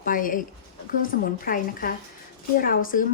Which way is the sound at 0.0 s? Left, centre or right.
Left.